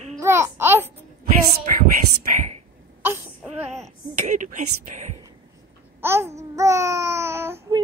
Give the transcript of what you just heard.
B S. Whisper, whisper. S. Good whisper. S. B.